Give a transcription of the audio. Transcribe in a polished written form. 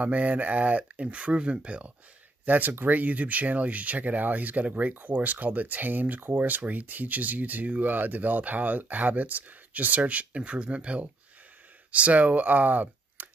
My man at Improvement Pill. That's a great YouTube channel. You should check it out. He's got a great course called the Tamed Course where he teaches you to develop habits. Just search Improvement Pill. So,